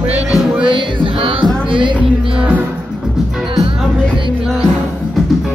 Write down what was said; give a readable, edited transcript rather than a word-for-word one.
Many ways I'm making now. I'm making now.